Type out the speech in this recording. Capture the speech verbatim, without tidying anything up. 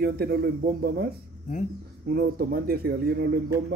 Antes no lo embomba más. ¿Mm? Uno tomando el cigarrillo no lo embomba.